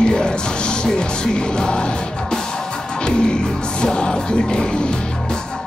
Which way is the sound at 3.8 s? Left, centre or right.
Centre.